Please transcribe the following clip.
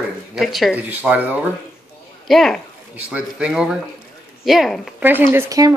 Picture. Did you slide it over? Yeah. You slid the thing over? Yeah, I'm pressing this camera.